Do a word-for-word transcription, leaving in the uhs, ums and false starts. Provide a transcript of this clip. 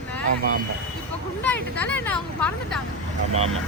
ஆமா ஆமா. இப்ப குண்டாயிட்டதால என்ன அவங்க மறந்துட்டாங்க. ஆமா ஆமா.